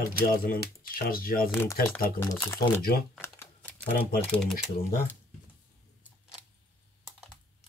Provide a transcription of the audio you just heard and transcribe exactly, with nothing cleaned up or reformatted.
Cihazının şarj cihazının ters takılması sonucu paramparça olmuş durumda.